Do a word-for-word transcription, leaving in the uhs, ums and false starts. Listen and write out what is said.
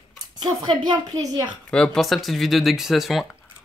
Ça ferait bien plaisir. Ouais, pour cette petite vidéo de dégustation.